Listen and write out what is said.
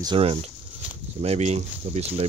Around. So maybe there'll be some babies.